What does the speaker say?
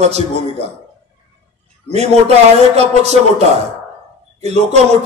भूमिका. मी मोठा आहे का पक्ष मोठा आहे की लोक मोठी?